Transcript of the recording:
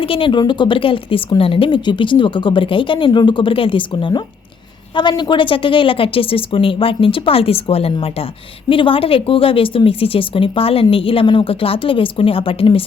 అందుకే నేను 2 కొబ్బరికాయలకి తీసుకున్నానండి. మీకు చూపించింది ఒక కొబ్బరికాయ, కానీ నేను 2 కొబ్బరికాయలు తీసుకున్నాను. అవన్నీ కూడా చక్కగా ఇలా కట్ చేసేసుకుని వాటి నుంచి పాలు తీసుకోవాలన్నమాట. మీరు వాటర్ ఎక్కువగా వేస్తూ మిక్సీ చేసుకుని పాలన్నీ ఇలా మనం ఒక క్లాత్లో వేసుకుని ఆ పట్టిన.